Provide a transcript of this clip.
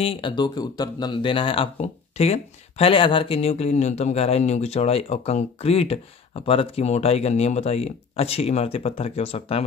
दो के उत्तर देना है आपको, ठीक है। फैले आधार के नींव के लिए न्यूनतम गहराई, नींव की चौड़ाई और कंक्रीट परत की मोटाई का नियम बताइए। अच्छी इमारती पत्थर की आवश्यकताएं।